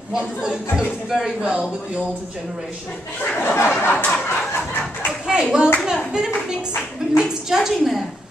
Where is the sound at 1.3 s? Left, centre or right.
Centre.